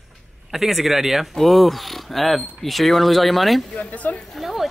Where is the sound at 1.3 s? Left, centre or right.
Centre.